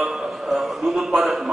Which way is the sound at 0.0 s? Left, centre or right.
Centre.